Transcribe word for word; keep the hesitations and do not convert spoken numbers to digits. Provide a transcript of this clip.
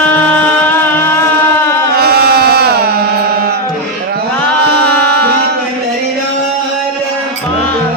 Pandharinath.